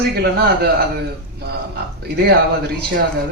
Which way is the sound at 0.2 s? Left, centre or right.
Right.